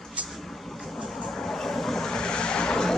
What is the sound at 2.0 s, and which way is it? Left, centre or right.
Vehicle, left.